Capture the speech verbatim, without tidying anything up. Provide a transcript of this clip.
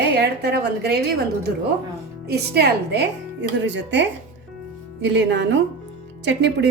ಎರಡು ಥರ, ಒಂದು ಗ್ರೇವಿ, ಒಂದು ಉದುರು. ಇಷ್ಟೇ ಅಲ್ಲದೆ ಇದ್ರ ಜೊತೆ ಇಲ್ಲಿ ನಾನು ಚಟ್ನಿ ಪುಡಿ.